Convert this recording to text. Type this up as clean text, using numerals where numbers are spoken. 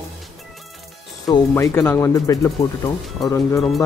So மைக்கை நாங்கள் வந்து பெட்டில் போட்டுட்டோம். அவர் வந்து ரொம்ப